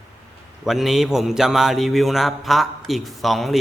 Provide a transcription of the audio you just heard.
วันนี้ผมจะมารีวิวนะครับพระอีก2เหรียญ